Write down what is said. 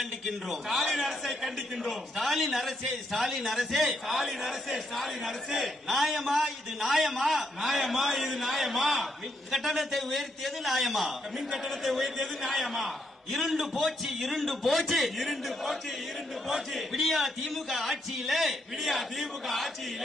கண்டிக்கின்றோம். ஸ்டாலின் அரசை கண்டிக்கின்றோம். ஸ்டாலின் அரசே, ஸ்டாலின் அரசே, ஸ்டாலின் அரசே, ஸ்டாலின் அரசே, நியாயமா இது நியாயமா? நியாயமா இது நியாயமா? மின் கட்டணத்தை உயர்த்தியது நியாயமா? மின் கட்டணத்தை உயர்த்தியது நியாயமா? இருண்டு போச்சு, இருண்டு போச்சு, இருண்டு போச்சு, இருண்டு போச்சு. விடியா திமுக ஆட்சியிலே, விடியா திமுக ஆட்சியிலே.